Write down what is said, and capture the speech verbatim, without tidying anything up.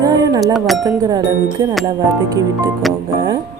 வெங்காயம் நல்லா வதங்குற அளவுக்கு நல்லா வதக்கி விட்டுக்கோங்க.